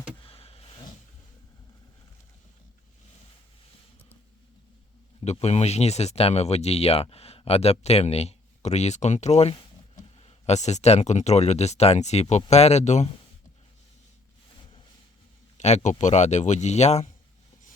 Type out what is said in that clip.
Допоміжні системи водія, адаптивний круїз-контроль, асистент контролю дистанції попереду, екопоради водія.